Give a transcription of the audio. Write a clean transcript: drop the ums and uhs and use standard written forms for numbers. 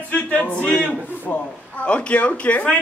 Tu te dis. Ok. Fin.